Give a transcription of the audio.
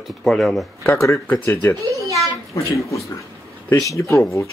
Тут поляна. Как рыбка тебе, дед? Очень вкусно. Ты еще не пробовал.